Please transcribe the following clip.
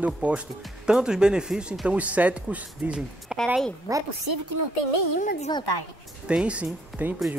Eu posto tantos benefícios, então os céticos dizem: Peraí, não é possível que não tem nenhuma desvantagem. Tem sim, tem prejuízo.